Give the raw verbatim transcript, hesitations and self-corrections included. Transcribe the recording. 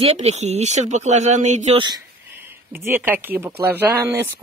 Дебрях и ищешь баклажаны, идешь. Где какие баклажаны,